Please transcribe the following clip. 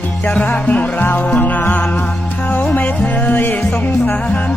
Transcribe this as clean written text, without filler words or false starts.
จะรักเรานาน เขาไม่เคยสงสาร